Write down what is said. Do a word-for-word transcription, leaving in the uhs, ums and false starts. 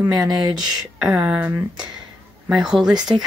Manage um, my holistic